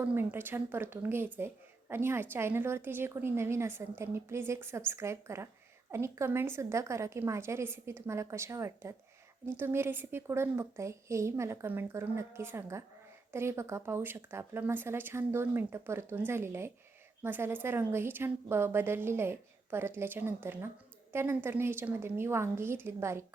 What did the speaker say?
2 मिनटं छान परतून घ्यायचं आहे. आणि हां, चॅनलवरती जे कोणी नवीन असेल त्यांनी प्लीज एक सबस्क्राईब करा आणि कमेंटसुद्धा करा की माझ्या रेसिपी तुम्हाला कशा वाटतात आणि तुम्ही रेसिपी कुठून बघताय हेही मला कमेंट करून नक्की सांगा. तर हे बघा, पाहू शकता आपला मसाला छान 2 मिनटं परतून झालेला आहे. मसाल्याचा रंगही छान बदललेला आहे परतल्याच्या नंतरनं. त्यानंतरनं ह्याच्यामध्ये मी वांगी घेतलीत बारीक.